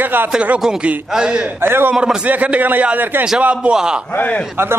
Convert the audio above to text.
Ka qaatay xukunkii ayagoo marmarsiyo ka dhiganaya adeerkeen Shabaab buu ahaa. Hadda.